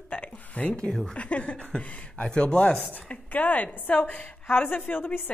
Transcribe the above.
Birthday. Thank you. I feel blessed. Good. So how does it feel to be